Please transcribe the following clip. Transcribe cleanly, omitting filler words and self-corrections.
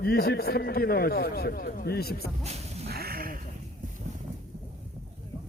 23기 나와주십시오. 23.